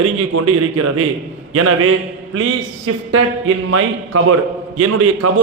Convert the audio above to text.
நெருங்கி கொண்டு இருக்கிறது. எனவே please shifted in my cupboard, என்னுடைய கபர்.